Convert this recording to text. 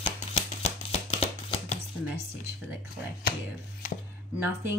What is the message for the collective? Nothing.